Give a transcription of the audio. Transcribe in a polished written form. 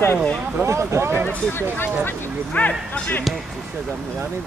Proto tak napíše, jednou přišel za mnou, já nevím.